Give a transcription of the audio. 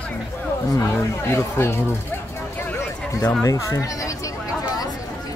Beautiful little Dalmatian.